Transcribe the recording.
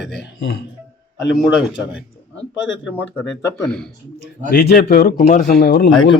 ಇದೆ. ಅಲ್ಲಿ ಮೂಡ ವಿಚಾರ ಆಯಿತು, ಅದು ಪಾದಯಾತ್ರೆ ಮಾಡ್ತಾರೆ, ತಪ್ಪೇನಿಲ್ಲ. ಬಿಜೆಪಿ ಅವರು ಕುಮಾರಸ್ವಾಮಿ ಅವರು.